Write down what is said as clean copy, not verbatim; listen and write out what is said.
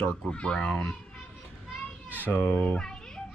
Darker brown. So.